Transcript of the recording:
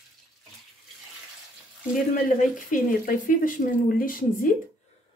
ندير الماء اللي غيكفيني يطيب فيه باش ما نوليش نزيد.